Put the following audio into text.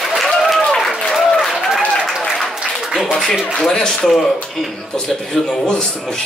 Ну, вообще говорят, что после определенного возраста мужчина